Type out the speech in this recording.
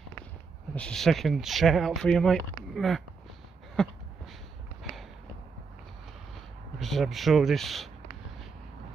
That's the second shout out for you, mate. Because I'm sure this